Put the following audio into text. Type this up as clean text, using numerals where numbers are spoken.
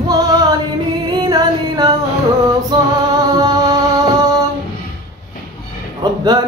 للظالمين من أنصار. ربنا.